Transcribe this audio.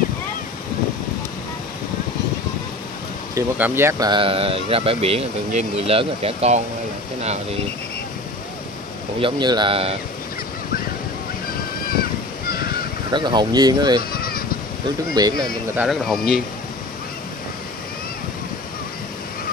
Khi có cảm giác là ra bãi biển tự nhiên người lớn là trẻ con hay là thế nào thì cũng giống như là rất là hồn nhiên đó đi. Đứng biển này người ta rất là hồn nhiên.